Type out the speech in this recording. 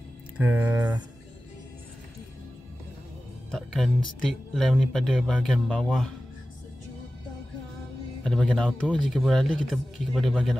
Kita letakkan stick lamp ni pada bahagian bawah, pada bahagian auto. Jika beralih, kita pergi kepada bahagian.